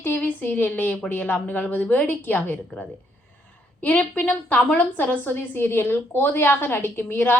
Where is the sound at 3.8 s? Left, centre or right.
Centre.